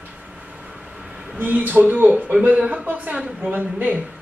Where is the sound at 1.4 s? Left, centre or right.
Right.